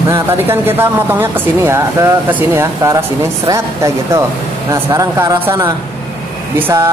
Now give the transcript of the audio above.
Nah, tadi kan kita motongnya ke sini ya, ke sini ya, ke arah sini, seret kayak gitu. Nah, sekarang ke arah sana. Bisa.